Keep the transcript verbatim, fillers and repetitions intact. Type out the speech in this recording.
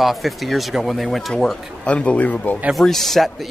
fifty years ago when they went to work. Unbelievable. Every set that